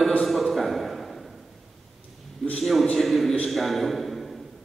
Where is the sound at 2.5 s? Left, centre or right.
Centre.